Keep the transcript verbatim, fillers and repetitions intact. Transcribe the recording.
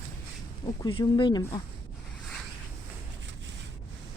O kuzum benim. Ah.